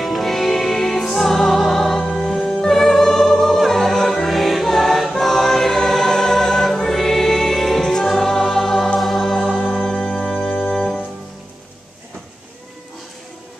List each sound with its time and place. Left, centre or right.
0.0 s music: centre
5.2 s choir: centre
7.9 s music: centre
9.6 s music: centre